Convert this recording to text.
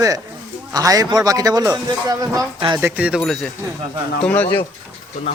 হাইয়ের পর বাকিটা বলো। হ্যাঁ, দেখতে যেতে বলেছে, তোমরা যেও।